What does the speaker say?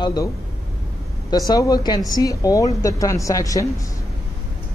Although the server can see all the transactions.